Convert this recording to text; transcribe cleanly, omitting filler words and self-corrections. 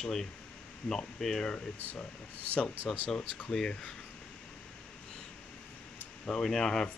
Actually not beer, it's seltzer, so it's clear. But we now have